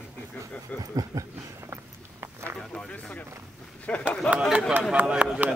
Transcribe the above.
Hvala lepa, hvala Jože.